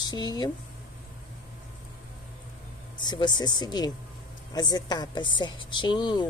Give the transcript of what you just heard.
Se você seguir as etapas certinho,